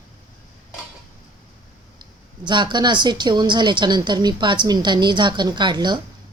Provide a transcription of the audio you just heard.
झाकण असे ठेवून झाल्याच्यानंतर मी 5 मिनिटांनी झाकण काढलं.